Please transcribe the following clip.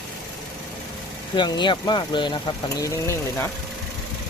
เครื่องเงียบมากเลยนะครับคันนี้นิ่งๆเลยนะ